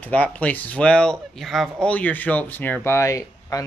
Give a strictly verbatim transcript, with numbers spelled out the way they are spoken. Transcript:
To that place as well. You have all your shops nearby, and